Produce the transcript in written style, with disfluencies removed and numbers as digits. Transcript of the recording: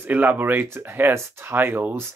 elaborate hairstyles.